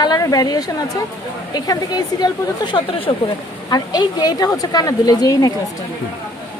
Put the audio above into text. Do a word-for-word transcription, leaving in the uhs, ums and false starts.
কালারের ভ্যারিয়েশন আছে। এখান থেকে এই সিরিয়াল পর্যন্ত সতেরোশো করে। আর এই যে এটা হচ্ছে কানের দুল, এই যে এই নেকলেসটা।